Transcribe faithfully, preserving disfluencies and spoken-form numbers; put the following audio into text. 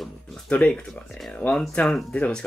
思ってます。ドレイクとかね、ワンチャン出てほしか。